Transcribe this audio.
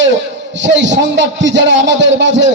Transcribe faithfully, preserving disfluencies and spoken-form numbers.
সেই সংবাদটি যেন আমাদের মাঝে।